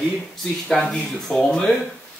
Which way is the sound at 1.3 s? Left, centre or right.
Centre.